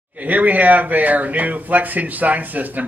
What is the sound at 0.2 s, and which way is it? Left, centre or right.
Speech, right.